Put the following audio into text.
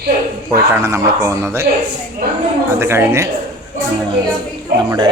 പോയിട്ടാണ് നമ്മൾ പോകുന്നത്. അത് കഴിഞ്ഞ് നമ്മുടെ.